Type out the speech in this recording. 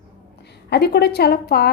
అది కూడా చాలా.